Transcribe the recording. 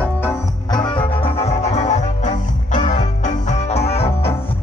(no speech)